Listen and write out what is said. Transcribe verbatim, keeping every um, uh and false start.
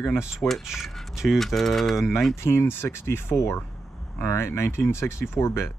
You're gonna switch to the nineteen sixty-four. All right, nineteen sixty-four bit.